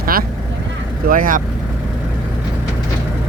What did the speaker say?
ฮะ สวยครับ